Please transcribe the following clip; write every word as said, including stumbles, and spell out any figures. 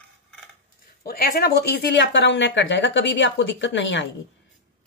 और ऐसे ना बहुत इजीली आपका round neck cut जाएगा, कभी भी आपको दिक्कत नहीं आएगी।